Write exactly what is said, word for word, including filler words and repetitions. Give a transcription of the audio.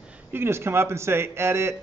You can just come up and say edit.